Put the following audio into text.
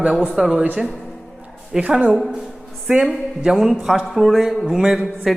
ব্যবস্থা রয়েছে। এখানেও সেম যেমন ফার্স্ট ফ্লোরে রুমের সেট।